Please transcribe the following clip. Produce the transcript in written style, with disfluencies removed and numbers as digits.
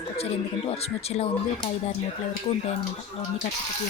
వచ్చారు. ఎందుకంటే వర్షం వచ్చేలా ఉంది. ఒక 5-6 మూటల వరకు ఉంటాయి అనమాట. అవన్నీ కట్టలు.